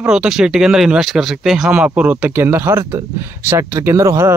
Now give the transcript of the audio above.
Rohtak city के अंदर invest कर सकते हैं। हम आपको रोहतक के अंदर हर सेक्टर के अंदर हर